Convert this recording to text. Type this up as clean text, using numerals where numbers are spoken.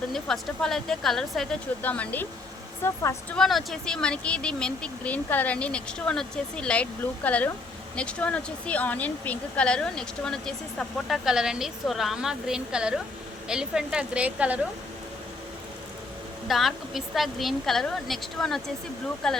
ఉంటుంది. First of all అయితే colours అయితే చూద్దామండి. So first one వచ్చేసి మనకి ఇది మెంతి గ్రీన్ కలర్ అండి. నెక్స్ట్ వన్ వచ్చేసి light blue colour. Next one వచ్చేసి onion pink colour. Next one వచ్చేసి సపోటా కలర్ అండి. So Rama green colour, Elephanta grey colour, dark pista green colour. Next one వచ్చేసి బ్లూ colour.